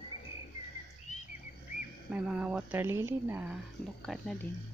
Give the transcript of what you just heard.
May mga water lily na, bukad na din.